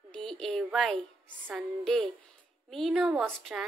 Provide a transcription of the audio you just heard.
Day, Sunday. Meena was